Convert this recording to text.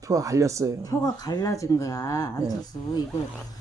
표가 갈렸어요. 표가 갈라진 거야. 안철수 이거.